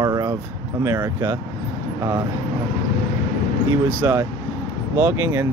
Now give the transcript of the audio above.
Of America. He was logging and